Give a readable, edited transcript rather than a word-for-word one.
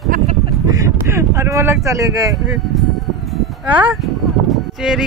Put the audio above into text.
और वो लोग चले गए। हाँ, चेरी।